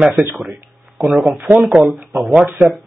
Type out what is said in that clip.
Message করে, কোন রকম ফোন কল বা হোয়াটসঅ্যাপ।